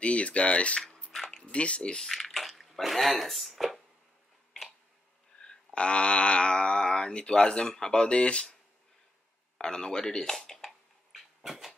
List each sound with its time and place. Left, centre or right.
0.0 s speech: left
2.0 s speech: centre
5.4 s speech: left
9.6 s speech: centre
10.4 s a sound: centre
11.4 s dog: centre